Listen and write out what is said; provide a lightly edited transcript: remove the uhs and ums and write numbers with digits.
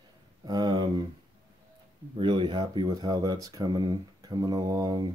Really happy with how that's coming along.